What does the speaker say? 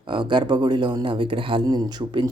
గర్భగుడిలో ఉన్న విగ్రహాలు నేను చూపించాను.